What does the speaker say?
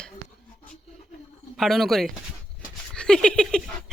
फाडू नको रे.